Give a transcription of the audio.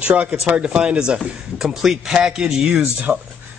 Truck, it's hard to find as a complete package used.